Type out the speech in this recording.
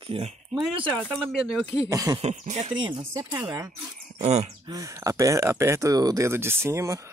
Aqui, ó. Mãe do céu, ela tá lambendo eu aqui. Catrina, você é pra lá. Ah, aperta o dedo de cima.